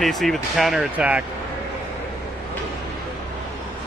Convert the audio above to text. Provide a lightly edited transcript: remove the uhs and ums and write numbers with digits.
KC with the counterattack.